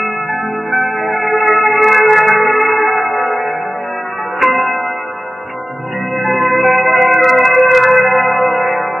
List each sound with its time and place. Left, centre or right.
0.7 s music: right
1.4 s music: centre
3.0 s music: right
4.4 s music: centre
6.2 s music: centre